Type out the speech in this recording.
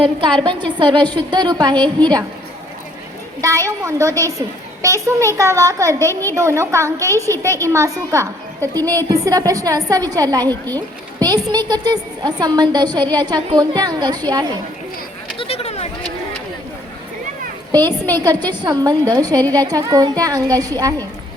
तर कार्बनचे सर्वात शुद्ध रूप आहे हिरा. ダイヤモンドです。ペースメーカーは体のどの関係していますか？ तर तिने तिसरा प्रश्न असा विचारला आहे की पेसमेकरचे संबंध शरीराच्या कोणत्या अंगाशी आहे? पेसमेकरचे संबंध शरीराच्या कोणत्या अंगाशी आहे?